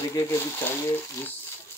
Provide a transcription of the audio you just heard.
जगह के भी चाहिए जिस।